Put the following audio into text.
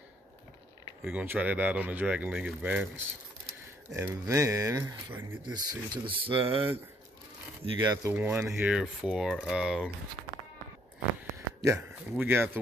We're gonna try that out on the Dragonlink Advance. And then, if I can get this here to the side, you got the one here for, yeah, we got the